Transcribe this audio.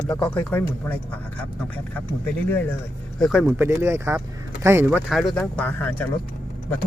แล้วก็ค่อยๆหมุนพวงมาลัยขวาครับน้องแพทครับหมุนไปเรื่อยๆเลยค่อยๆหมุนไปเรื่อยๆครับถ้าเห็นว่าท้ายรถด้านขวาห่างจากรถบรรทุก